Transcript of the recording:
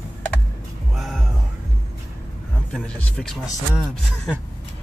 Wow. I'm finna just fix my subs.